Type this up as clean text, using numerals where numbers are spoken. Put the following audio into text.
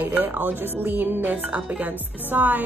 It. I'll just lean this up against the side.